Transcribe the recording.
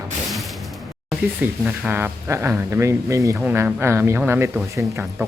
ผม ห้องที่ 10 นะครับจะไม่มีห้องน้ำมีห้องน้ำในตัวเช่นกันตก